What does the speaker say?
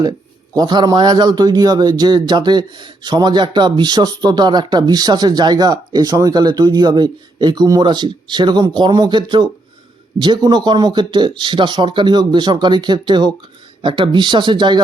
কথার মায়াজাল তৈরি হবে, যে যাতে সমাজে একটা বিশ্বস্ততার একটা বিশ্বাসের জায়গা এই সময়কালে তৈরি হবে এই কুম্ভ রাশির। সেরকম কর্মক্ষেত্রেও, যে কোনো কর্মক্ষেত্রে, সেটা সরকারি হোক বেসরকারি ক্ষেত্রে হোক, একটা বিশ্বাসের জায়গা।